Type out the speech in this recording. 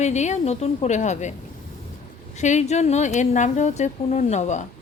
বেরিয়ে নতুন করে হবে, সেই জন্য এর নামটা হচ্ছে পুনর্নবা।